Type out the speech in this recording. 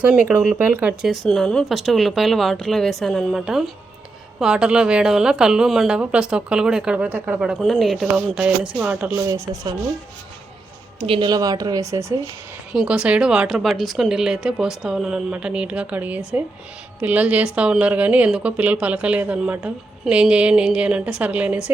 ఇక్కడ ఉల్లిపాయలు కట్ చేస్తున్నాను. ఫస్ట్ ఉల్లిపాయలు వాటర్లో వేసాను అనమాట. వాటర్లో వేయడం వల్ల కళ్ళు మండవు, ప్లస్ తొక్కలు కూడా ఎక్కడ పడితే అక్కడ పడకుండా నీట్గా ఉంటాయి అనేసి వాటర్లో వేసేసాను. గిన్నెలో వాటర్ వేసేసి ఇంకో సైడు వాటర్ బాటిల్స్కు నీళ్ళు అయితే పోస్తూ ఉన్నాను అనమాట. నీట్గా కడిగేసి పిల్లలు చేస్తూ ఉన్నారు కానీ ఎందుకో పిల్లలు పలకలేదనమాట. నేను చేయను నేను చేయను అంటే సరేలే అనేసి.